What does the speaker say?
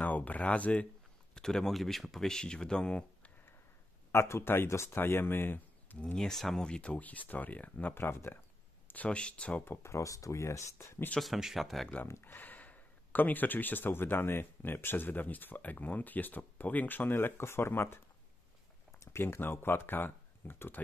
Obrazy, które moglibyśmy powiesić w domu. A tutaj dostajemy niesamowitą historię. Naprawdę. Coś, co po prostu jest mistrzostwem świata, jak dla mnie. Komiks oczywiście został wydany przez wydawnictwo Egmont. Jest to powiększony lekko format. Piękna okładka. Tutaj